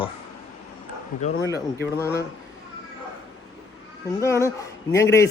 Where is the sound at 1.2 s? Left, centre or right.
Left.